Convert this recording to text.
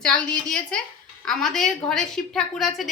চাল দিয়ে দিয়েছে। আমাদের ঘরে শিব ঠাকুর আছে।